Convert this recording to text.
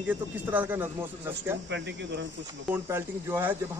तो किस तरह का नज्म नस्क है? पेल्टिंग के दौरान कुछ स्टोन पेल्टिंग जो है, जब।